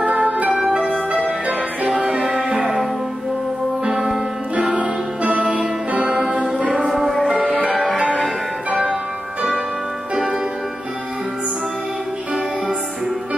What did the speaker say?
(no speech)